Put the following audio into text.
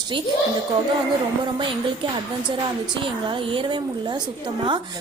இந்த குகை வந்து ரொம்ப ரொம்ப எங்களுக்கே அட்வென்ச்சராக இருந்துச்சு. எங்களால் ஏறவே முடியல சுத்தமாக.